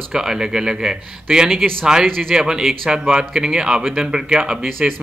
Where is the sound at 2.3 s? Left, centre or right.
Centre.